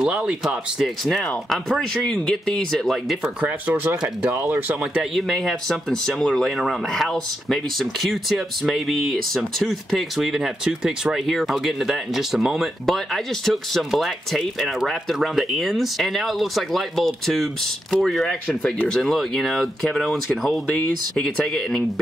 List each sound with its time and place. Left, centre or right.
0.0 s speech: centre
3.3 s speech: centre
5.1 s speech: centre